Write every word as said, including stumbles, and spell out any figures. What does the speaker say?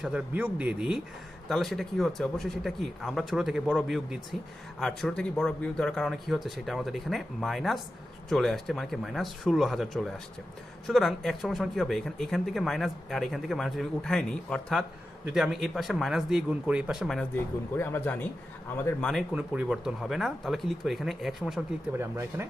হাজার বিয়োগ দিয়ে দিই, তাহলে সেটা কি হচ্ছে? অবশ্যই সেটা কি আমরা ছোটো থেকে বড় বিয়োগ দিচ্ছি, আর ছোটো থেকে বড় বিয়োগ দেওয়ার কারণে কি হচ্ছে, সেটা আমাদের এখানে মাইনাস চলে আসছে, মানে কি মাইনাস ষোলো হাজার চলে আসছে। সুতরাং এক সমান সমান কী হবে, এখান এখান থেকে মাইনাস আর এখান থেকে মাইনাস যদি আমি উঠাই নিই, অর্থাৎ যদি আমি এই পাশে মাইনাস দিয়ে গুণ করি, এই পাশে মাইনাস দিয়ে গুণ করি, আমরা জানি আমাদের মানের কোনো পরিবর্তন হবে না। তাহলে কি লিখতে পারি এখানে এক সমান সমান কি লিখতে পারি আমরা এখানে?